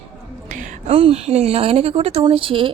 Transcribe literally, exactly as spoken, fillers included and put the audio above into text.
ம் இல்லைங்களா? எனக்கு கூட தோணுச்சு.